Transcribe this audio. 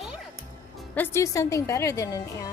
Let's do something better than an ant.